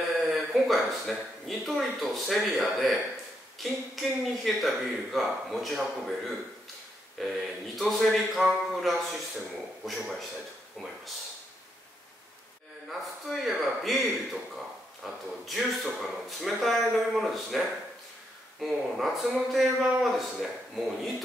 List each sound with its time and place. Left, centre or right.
0.1 s a sound: centre
1.7 s speech: centre
12.8 s speech: centre